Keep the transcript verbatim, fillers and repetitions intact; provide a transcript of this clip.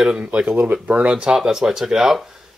Like a little bit burned on top, that's why I took it out.